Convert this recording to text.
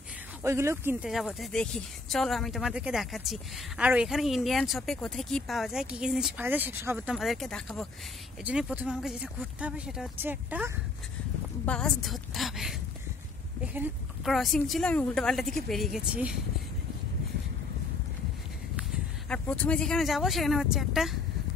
ওইগুলো কিনতে যাবো। দেখি চলো আমি তোমাদেরকে দেখাচ্ছি। আর এখানে ইন্ডিয়ান শপে কোথায় কি পাওয়া যায়, কী কী জিনিস পাওয়া যায় সে সব তোমাদেরকে দেখাবো। এর জন্যই প্রথমে আমাকে যেটা করতে হবে সেটা হচ্ছে একটা বাস ধরতে হবে। এখানে ক্রসিং ছিল, আমি উল্টো পাল্টা দিকে বেরিয়ে গেছি। আর প্রথমে যেখানে যাব সেখানে হচ্ছে একটা